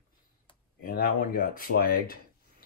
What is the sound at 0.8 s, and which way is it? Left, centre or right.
Speech, left.